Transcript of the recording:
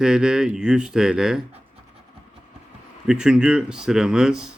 TL, 100 TL. Üçüncü sıramız.